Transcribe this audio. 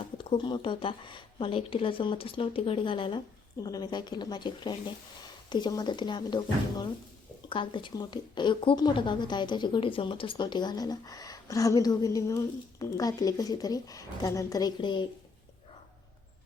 कागद खूप मोठा होता, मला एकटीला जमतच नव्हती घडी घालायला. म्हणून मी काय केलं, माझी एक फ्रेंड आहे, तिच्या मदतीने आम्ही दोघांनी मिळून कागदाची मोठी, खूप मोठा कागद आहे, त्याची घडी जमतच नव्हती घालायला, पण आम्ही दोघींनी मिळून घातली कशी तरी. त्यानंतर इकडे.